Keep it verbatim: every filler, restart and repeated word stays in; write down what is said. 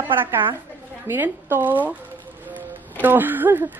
Para acá, miren todo, todo.